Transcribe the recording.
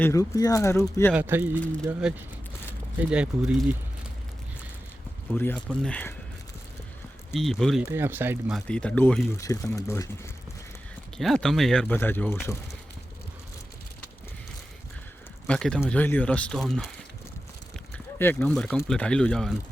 રૂપિયા રૂપિયા થઈ જાય, થઈ જાય. ભૂરી ભૂરી આપણને ઈ ભૂરી તે આમ સાઈડમાં હતી. તો ડોહિયું છે, તમે ડોહી ક્યાં તમે યાર બધા જોવો છો. બાકી તમે જોઈ લ્યો રસ્તો આમનો, એક નંબર કમ્પ્લીટ હાલ્યું જવાનું.